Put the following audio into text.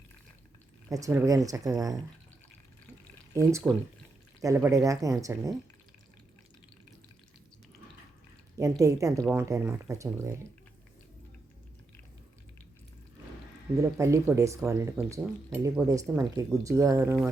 పచ్చిమిరపకాయలు చక్కగా వేయించుకోండి, తెల్లబడేదాకా వేయించండి. ఎంత వేగితే అంత బాగుంటాయి అన్నమాట పచ్చిమిరపకాయలు. ఇందులో పల్లీ పొడి వేసుకోవాలండి. కొంచెం పల్లీ పొడి వేస్తే మనకి గుజ్జుగా.